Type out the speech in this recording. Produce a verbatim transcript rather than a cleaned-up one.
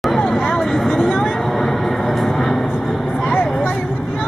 Al, are you videoing? Playing with the